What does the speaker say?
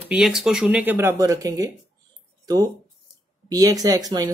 Px को शून्य के बराबर रखेंगे तो px है x।